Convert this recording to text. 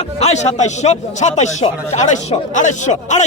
আয় 2700, 2700, 250, 250, 250।